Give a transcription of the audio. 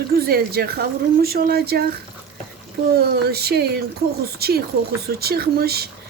Güzelce kavrulmuş olacak. Bu şeyin kokusu, çiğ kokusu çıkmış.